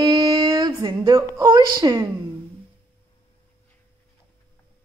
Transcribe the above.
Lives in the ocean.